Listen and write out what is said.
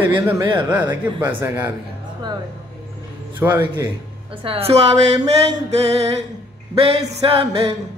Viendo media rara, ¿qué pasa, Gaby? Suave. ¿Suave qué? O sea... Suavemente, bésame.